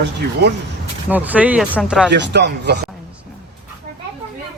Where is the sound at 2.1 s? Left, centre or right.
Right.